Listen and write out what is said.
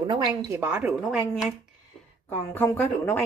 Nấu ăn thì bỏ rượu nấu ăn nha. Còn không có rượu nấu ăn.